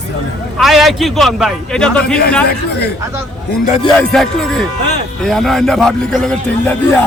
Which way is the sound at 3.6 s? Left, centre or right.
Left.